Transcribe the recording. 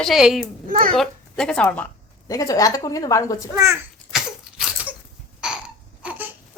এই দেখেছো আমার মা, দেখেছো এতক্ষণ কিন্তু বারণ করছিল।